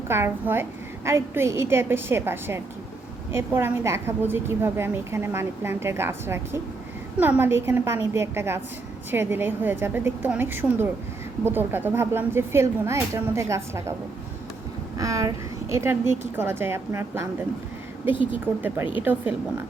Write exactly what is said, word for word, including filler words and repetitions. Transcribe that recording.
Curve হয় আর একটু এই টাইপের শেপ আসে আর কি। এরপর আমি দেখাবো যে কিভাবে আমি এখানে মানি প্ল্যান্টের গাছ রাখি। নর্মালি এখানে পানি দিয়ে একটা গাছ ছেড়ে দিলেই হয়ে যাবে। দেখতে অনেক সুন্দর বোতলটা, তো ভাবলাম যে ফেলবো না, এটার মধ্যে গাছ লাগাবো। আর এটার দিয়ে কি করা যায় আপনার প্ল্যান দেন, দেখি কি করতে পারি। এটাও ফেলবো না।